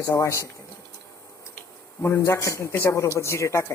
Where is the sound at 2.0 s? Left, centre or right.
Left.